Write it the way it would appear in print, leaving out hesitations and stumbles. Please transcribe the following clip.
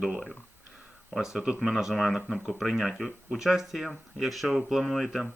Доларів. Ось тут ми нажимаємо на кнопку "Прийняти участие", якщо ви плануєте.